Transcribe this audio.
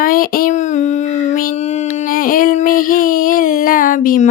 من علمه إلا بما.